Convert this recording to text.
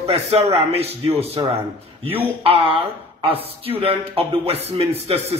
Professor Ramesh Deosaran, you are a student of the Westminster system.